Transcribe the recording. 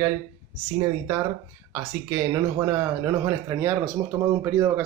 Sin editar, así que no nos van a extrañar. Nos hemos tomado un periodo de vacaciones.